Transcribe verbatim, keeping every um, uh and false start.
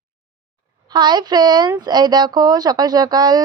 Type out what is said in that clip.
Hi friends, এই দেখো সকাল সকাল।